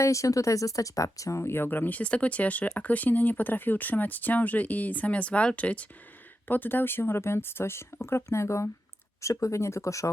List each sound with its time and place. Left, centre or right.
0.0 s speech: left